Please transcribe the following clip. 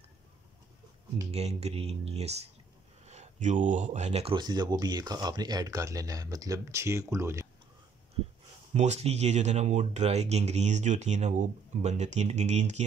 Gangrenous जो है necrosis है वो भी एक आपने ऐड कर लेना है, मतलब 6 कुल हो जाए। मोस्टली ये जो है ना वो ड्राई गैंग्रीन्स जो होती हैं ना वो बन जाती हैं। गैंग्रीन की।